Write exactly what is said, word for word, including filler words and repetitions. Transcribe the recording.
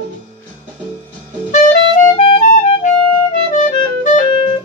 (no speech)